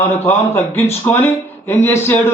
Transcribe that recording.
తాను తగ్గించుకొని ఏం చేశాడు?